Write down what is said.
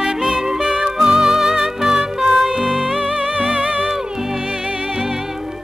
聆听我的夜。